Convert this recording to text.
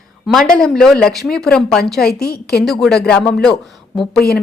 మండలంలో లక్ష్మీపురం పంచాయతీ కెందుగూడ గ్రామంలో 38